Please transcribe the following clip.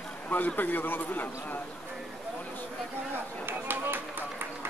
Βάζει παίκτη για τερματοφύλακα.